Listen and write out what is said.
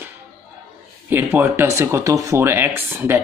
এরপরটা আছে কত? 4x, that.